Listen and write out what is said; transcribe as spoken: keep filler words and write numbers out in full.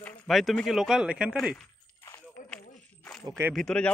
ভাই, তুমি কি লোকাল এখানকারই? ওকে, ভিতরে যাও।